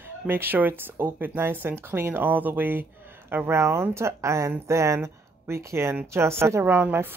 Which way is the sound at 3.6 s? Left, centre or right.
Right.